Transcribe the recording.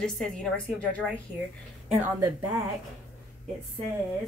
This says University of Georgia right here, and on the back it says